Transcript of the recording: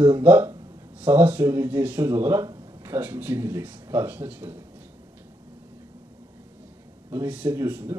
Sana söyleyeceği söz olarak Karşıma dinleyeceksin. Karşına çıkacaktır. Bunu hissediyorsun, değil mi?